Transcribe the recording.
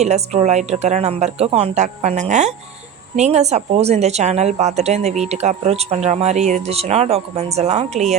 இல்லை ஸ்க்ரோல் ஆகிட்டு இருக்கிற நம்பருக்கு காண்டாக்ட் பண்ணுங்கள். நீங்கள் சப்போஸ் இந்த சேனல் பார்த்துட்டு இந்த வீட்டுக்கு அப்ரோச் பண்ணுற மாதிரி இருந்துச்சுன்னா டாக்குமெண்ட்ஸ் எல்லாம் கிளியர்.